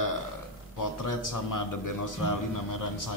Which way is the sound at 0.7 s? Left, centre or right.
Left.